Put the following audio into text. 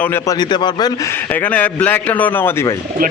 আপনারা নিতে পারবেন। এখানে ব্ল্যাকটা নর না মাদি ভাই?